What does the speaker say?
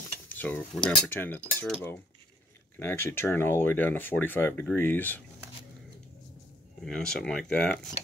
So we're going to pretend that the servo can actually turn all the way down to 45 degrees, you know, something like that.